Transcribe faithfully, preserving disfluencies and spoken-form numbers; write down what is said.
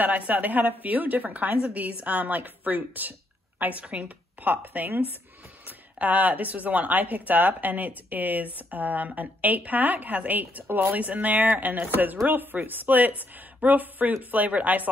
That I saw, they had a few different kinds of these um, like fruit ice cream pop things. Uh, this was the one I picked up, and it is um, an eight pack, has eight lollies in there, and it says real fruit splits, real fruit flavored ice